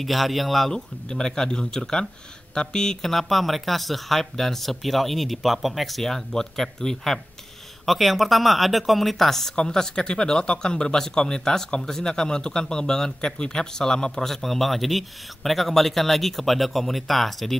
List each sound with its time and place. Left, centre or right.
0.0 s speech: centre
7.8 s speech: centre